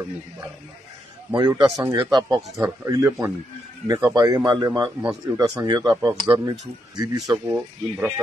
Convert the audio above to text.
भएन। म एउटा संघीयता पक्षधर, अहिले पनि नेकपा एमालेमा म एउटा संघीयता पक्षधर नै छु। जीविसको जुन भ्रष्टाचार।